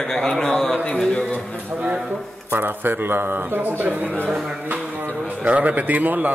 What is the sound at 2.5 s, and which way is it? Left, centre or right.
A man's voice, right.